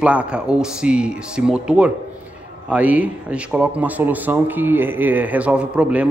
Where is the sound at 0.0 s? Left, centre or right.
Centre.